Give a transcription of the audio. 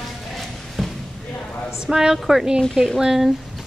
Smile, Courtney and Caitlin.